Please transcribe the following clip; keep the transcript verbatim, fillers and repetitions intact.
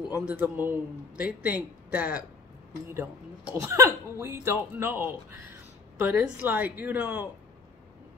Under the moon. They think that we don't know. We don't know. But it's like, you know,